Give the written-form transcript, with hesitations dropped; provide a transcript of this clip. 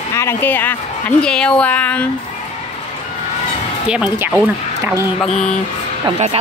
Đằng kia ảnh gieo bằng cái chậu nè, trồng cây.